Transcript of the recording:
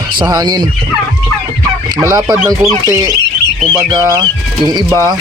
Sa hangin. Malapad ng konti, kumbaga yung iba.